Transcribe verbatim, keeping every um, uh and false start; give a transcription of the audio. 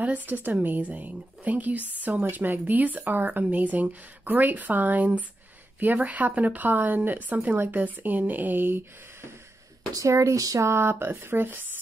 That is just amazing. Thank you so much, Meg. These are amazing. Great finds. If you ever happen upon something like this in a charity shop, a thrift